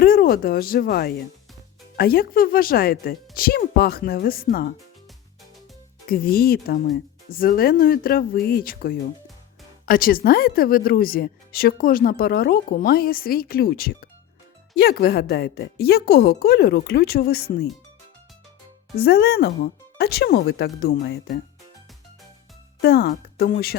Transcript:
Природа оживає. А як ви вважаєте, чим пахне весна? Квітами, зеленою травичкою. А чи знаєте ви, друзі, що кожна пора року має свій ключик? Як ви гадаєте, якого кольору ключ у весни? Зеленого? А чому ви так думаєте? Так, тому що